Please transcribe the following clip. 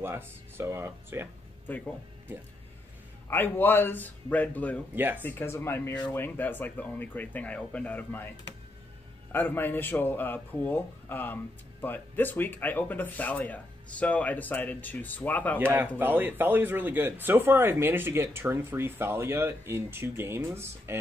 Less. So yeah. Very cool. Yeah. I was red-blue. Yes. Because of my Mirrorwing. That's like the only great thing I opened out of my initial pool. But this week I opened a Thalia. So I decided to swap out my blue. Thalia is really good. So far I've managed to get turn 3 Thalia in 2 games.